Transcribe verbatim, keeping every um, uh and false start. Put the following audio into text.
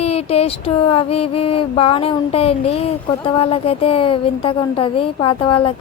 Taste అవి ఇవి బాగానే ఉంటాయండి. కొత్త వాళ్ళకైతే వింతగా ఉంటుంది, పాత వాళ్ళకి.